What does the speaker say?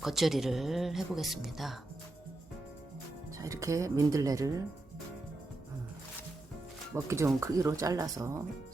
겉절이를 해보겠습니다. 자, 이렇게 민들레를 먹기 좋은 크기로 잘라서.